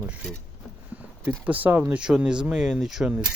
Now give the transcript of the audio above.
Що. Підписав, нічого не змиє, нічого не.